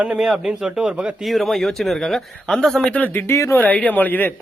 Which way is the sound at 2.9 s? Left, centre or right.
Left.